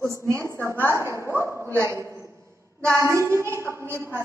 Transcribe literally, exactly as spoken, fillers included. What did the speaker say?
उसने सभा है वो बुलाई थी। गांधी जी ने अपने।